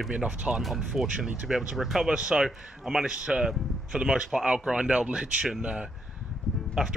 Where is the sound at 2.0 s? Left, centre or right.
Centre.